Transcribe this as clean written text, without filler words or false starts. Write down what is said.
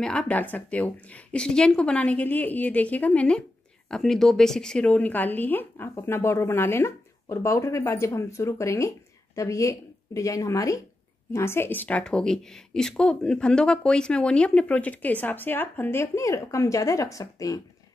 में आप डाल सकते हो। इस डिजाइन को बनाने के लिए ये देखिएगा, मैंने अपनी दो बेसिक सी रो निकाल ली है। आप अपना बॉर्डर बना लेना और बॉर्डर के बाद जब हम शुरू करेंगे तब ये डिजाइन हमारी यहाँ से स्टार्ट होगी। इसको फंदों का कोई इसमें वो नहीं है, अपने प्रोजेक्ट के हिसाब से आप फंदे अपने कम ज़्यादा रख सकते हैं।